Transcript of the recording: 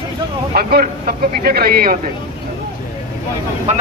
अंकुर, सबको पीछे कराइए यहाँ से।